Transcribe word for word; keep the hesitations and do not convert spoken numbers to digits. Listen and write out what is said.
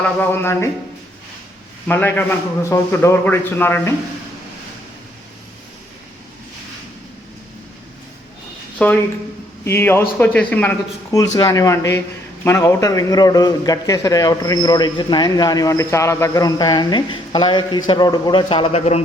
బాగుందండి. మళ్ళీ ఇక్కడ మనకు సౌత్ డోర్ కూడా ఇచ్చున్నారండి. సో ఈ ఈ హౌస్కి వచ్చేసి మనకు స్కూల్స్ కానివ్వండి, మనకు outer ring road, Ghatkesar outer ring road exit nine కానివ్వండి, చాలా దగ్గర ఉంటాయండి. అలాగే కీసర్ రోడ్ కూడా చాలా దగ్గర.